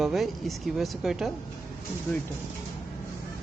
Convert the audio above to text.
হবে স্কিপ হয়েছে কয়টা? দুইটা।